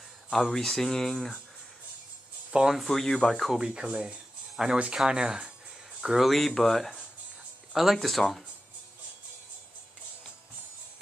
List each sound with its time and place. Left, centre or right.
0.3 s speech: centre
2.7 s speech: centre
3.5 s speech: right
4.6 s speech: centre
5.9 s a sound: centre
6.2 s speech: centre